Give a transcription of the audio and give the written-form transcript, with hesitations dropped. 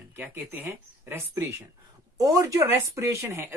क्या कहते हैं? रेस्पिरेशन। और जो रेस्पिरेशन है,